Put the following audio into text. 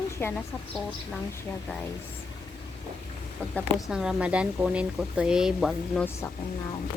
Siya, nasa pot lang siya, guys. Pagtapos ng Ramadan, kunin ko to eh, bagnos sa akong naong.